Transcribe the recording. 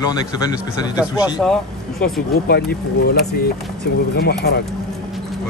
Là, on est avec Sofiane, le spécialiste des sushis. Soit ça, ou soit ce gros panier pour là, c'est si on veut vraiment harak.